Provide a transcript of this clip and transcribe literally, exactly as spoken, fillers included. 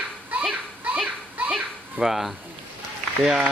Và cái.